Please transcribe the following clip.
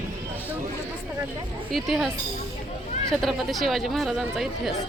इतिहास, छत्रपती शिवाजी महाराजांचा इतिहास.